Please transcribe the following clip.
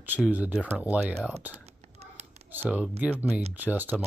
Choose a different layout. So give me just a moment.